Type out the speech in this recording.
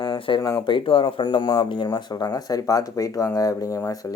சரி நாங்கள் போயிட்டு வரோம் ஃப்ரெண்டம்மா அப்படிங்கிற மாதிரி சொல்கிறாங்க. சரி பார்த்து போயிட்டு வாங்க அப்படிங்கிற மாதிரி சொல்லி.